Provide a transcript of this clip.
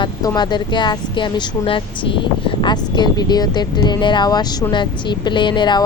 তোমাদেরকে আজকে আমি শোনাচ্ছি, আজকের ভিডিওতে ট্রেনের আওয়াজ শোনাচ্ছি, প্লেনের আওয়াজ।